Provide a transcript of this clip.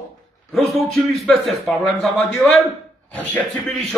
Rozloučili jsme se s Pavlem Zavadilem a všetci byli.